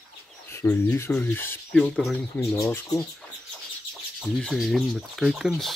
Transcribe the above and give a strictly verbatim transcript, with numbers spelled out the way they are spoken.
So hier is die speelterrein van die laerskool. Hier is 'n hen met kuikens.